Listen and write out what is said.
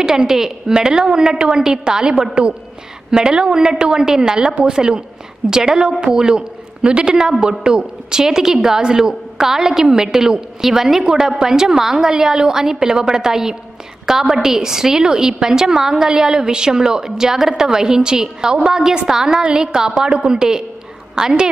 ఏమిటంటే మెడలో ఉన్నటువంటి తాలిబొట్టు, మెడలో ఉన్నటువంటి నల్ల పూసలు, జడలో పూలు, నుదుటిన బొట్టు, చేతికి గాజులు, కాళ్ళకి మెట్టులు, ఇవన్నీ కూడా పంచమాంగళ్యాలు అని పిలువబడతాయి. కాబట్టి స్త్రీలు ఈ పంచమాంగళ్యాలు విషయంలో జాగ్రత్త వహించి సౌభాగ్య స్థానాల్ని కాపాడుకుంటే, అంటే